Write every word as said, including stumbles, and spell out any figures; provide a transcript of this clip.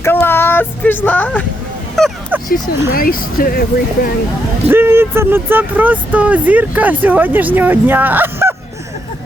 Клас, пішла. She's so nice to everything. Дивіться, ну це просто зірка сьогоднішнього дня.